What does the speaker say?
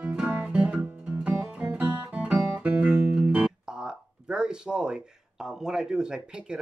Very slowly, what I do is I pick it